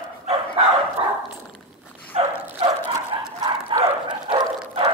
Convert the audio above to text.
(no speech)